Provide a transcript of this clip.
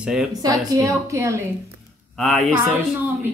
Isso aqui é o que ali? Ah, esse é o nome.